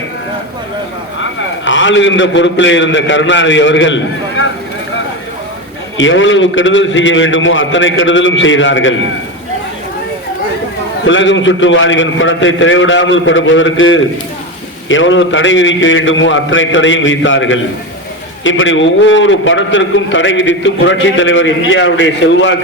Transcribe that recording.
ஆளுகின்ற பொறுப்பில் இருந்த கருணாநிதி அவர்கள் எவ்வளவு கெடுதல் செய்ய வேண்டுமோ அத்தனை கெடுதலும் செய்தார்கள். உலகம் சுற்றும் வாலிபன் படத்தை திரைவிடாமல் படுப்பதற்கு எவ்வளவு தடை விதிக்க வேண்டுமோ அத்தனை தடையும் விதித்தார்கள். இப்படி ஒவ்வொரு படத்திற்கும் தடை விதித்து புரட்சி தலைவர் எம்ஜிஆருடைய செல்வாக்கு.